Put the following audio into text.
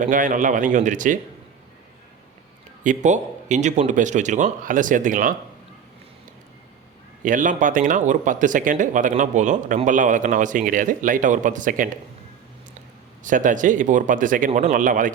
வெங்காயம் நல்லா வதங்கி வந்துருச்சு. இப்போது இஞ்சி பூண்டு பேஸ்ட் வச்சுருக்கோம், அதை சேர்த்துக்கலாம். எல்லாம் பார்த்தீங்கன்னா ஒரு 10 செகண்டு வதக்கினா போதும், ரொம்பலாம் வதக்கணும் அவசியம் கிடையாது. லைட்டாக ஒரு 10 செகண்ட் சேர்த்தாச்சு. இப்போ ஒரு 10 செகண்ட் மட்டும் நல்லா வதக்கி.